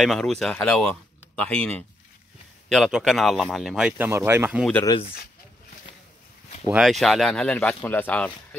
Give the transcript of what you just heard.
هاي مهروسه، حلاوة، طحينه. يلا توكلنا على الله معلم. هاي التمر، وهاي محمود الرز، وهاي شعلان. هلا نبعتكم الأسعار.